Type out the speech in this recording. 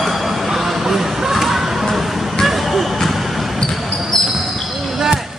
Who's that?